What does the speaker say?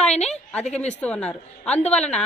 స్థాయిని అధిగమిస్తూ ఉన్నారు. అందువలన.